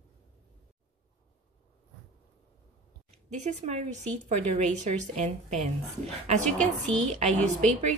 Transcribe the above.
This is my receipt for the erasers and pens. As you can see, I use paper.